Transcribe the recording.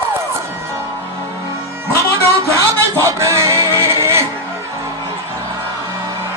Mama, don't cry for me.